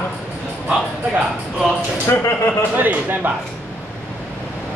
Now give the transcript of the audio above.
嚇，得㗎。 Ready, stand by。